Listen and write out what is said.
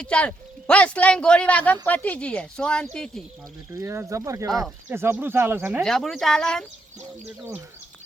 ચાલ બસ લઈને ગોળી વાગમ પતી જઈએ શાંતિથી. મારું બેટું એ જબર કહેવાય, એ જબરું ચાલે છે ને? જબરું ચાલે હે ને? મારું બેટું.